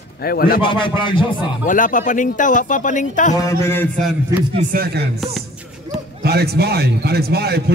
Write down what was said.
Ay, wala pa. Rebound by Paragiosa. Wala pa paningta, wa pa paningta. 4 minutes and 50 seconds. Talex by. Talex by.